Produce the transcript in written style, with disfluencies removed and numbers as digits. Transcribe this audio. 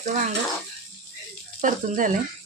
वांग परतून झालंय.